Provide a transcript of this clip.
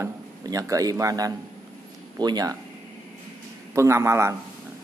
Punya keimanan, punya pengamalan.